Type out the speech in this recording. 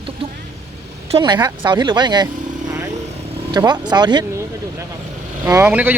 ทุกช่วงไหนฮะเสาร์อาทิตย์หรือว่ายังไง ขาย เฉพาะเสาร์อาทิตย์ พรุ่งนี้ก็หยุดแล้วครับ อ๋อวันนี้ก็